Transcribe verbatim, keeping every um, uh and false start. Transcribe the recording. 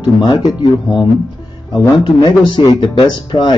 To market your home and want to negotiate the best price.